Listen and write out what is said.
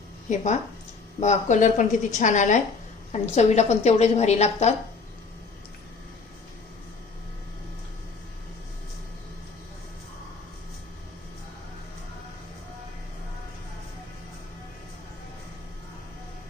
हे पहा, बघा कलर पण किती छान आला आहे आणि चवीला पण तेवढेच भारी लागतात.